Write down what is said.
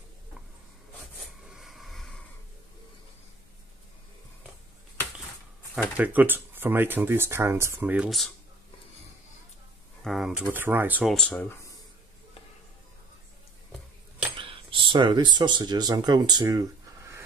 They're good for making these kinds of meals, and with rice also. So these sausages, I'm going to